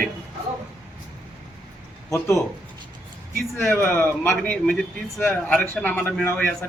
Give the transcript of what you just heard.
होतो. तीच मागणी म्हणजे तीच आरक्षण आम्हाला मिळावं यासाठी.